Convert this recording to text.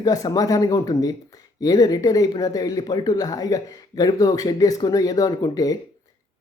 సమాధానంగా ఉంటుంది. ఏదో రిటైర్ అయిపోయిన తర్వాత వెళ్ళి పల్లెటూరులో హాయిగా గడుపుతూ ఒక షెడ్ వేసుకునో ఏదో అనుకుంటే.